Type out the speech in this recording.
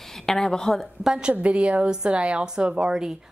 And I have a whole bunch of videos that I also have already